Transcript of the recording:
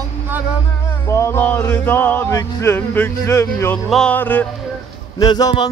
Bağları da büklüm büklüm yolları. Ne zaman.